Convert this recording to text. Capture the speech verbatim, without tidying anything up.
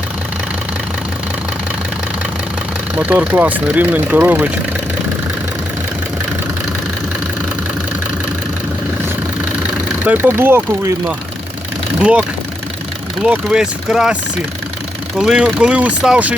Мотор класний, рівненько робить. Та й по блоку видно. Блок, блок весь в красці. Коли, коли уставший.